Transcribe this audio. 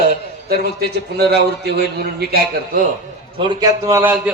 तर मग त्याची पुनरावृत्ती होईल, म्हणून मी काय करतो, थोडक्यात तुम्हाला अगदी.